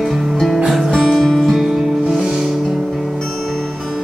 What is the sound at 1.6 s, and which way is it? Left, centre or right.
Music, centre.